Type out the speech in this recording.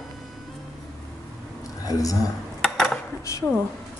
The hell is that? Not sure.